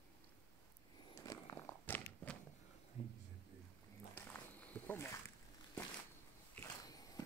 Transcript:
The problem.